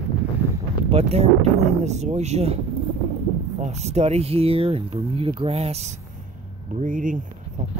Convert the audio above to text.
But they're doing the zoysia study here and Bermuda grass breeding.